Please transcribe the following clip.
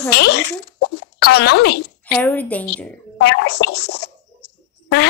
Harry Danger? Qual o nome? Harry Danger.